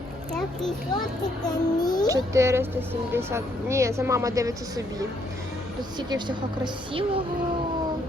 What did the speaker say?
Такі шортики ні. 470. Ні, це мама дивиться собі. Тут стільки всього красивого.